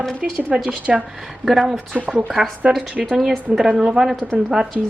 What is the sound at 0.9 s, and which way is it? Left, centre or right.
A woman's voice, centre.